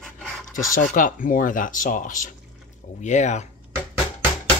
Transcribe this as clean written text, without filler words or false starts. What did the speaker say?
to soak up more of that sauce. Oh yeah.